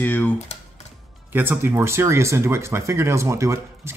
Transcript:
To get something more serious into it because my fingernails won't do it. I'm just